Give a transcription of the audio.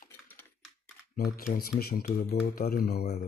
No transmission to the boat. I don't know where the